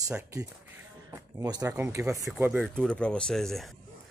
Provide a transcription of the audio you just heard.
Isso aqui. Vou mostrar como que ficou a abertura pra vocês aí.